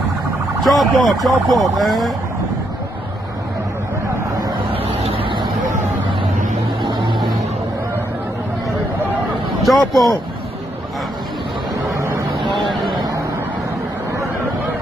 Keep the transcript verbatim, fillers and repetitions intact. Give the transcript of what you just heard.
Chop up, chop up, eh? Chop up.